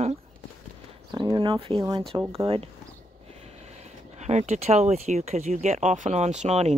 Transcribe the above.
Are you not feeling so good? Hard to tell with you because you get off and on snotty.